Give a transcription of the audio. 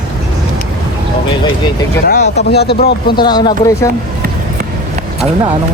Okay, thank you. Tara, tapos natin bro, punta na inauguration. Ano na, anong